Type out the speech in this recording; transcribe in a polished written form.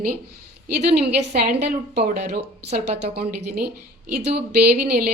ಇದು ನಿಮಗೆ Sandalwood powder ಸ್ವಲ್ಪ ತೊಗೊಂಡಿದ್ದೀನಿ. ಇದು ಬೇವಿನ ಎಲೆ.